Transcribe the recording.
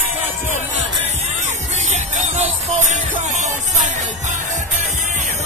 Got your mouth. And no smoking crack on Sunday.